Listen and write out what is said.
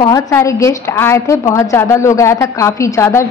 बहुत सारे गेस्ट आए थे, बहुत ज़्यादा लोग आया था, काफ़ी ज़्यादा।